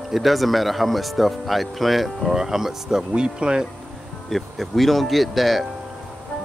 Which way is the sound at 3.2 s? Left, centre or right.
Right.